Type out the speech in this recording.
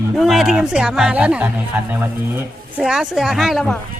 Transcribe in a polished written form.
นู่นไงทีมเสือมาแล้วน่ะ การแข่งขันในวันนี้ เสือเสือให้แล้วบอก